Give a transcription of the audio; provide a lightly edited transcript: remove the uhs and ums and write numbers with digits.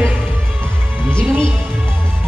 二次組。